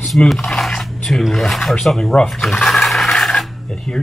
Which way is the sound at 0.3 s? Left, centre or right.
Centre.